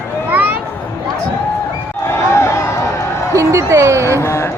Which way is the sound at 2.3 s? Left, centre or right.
Left.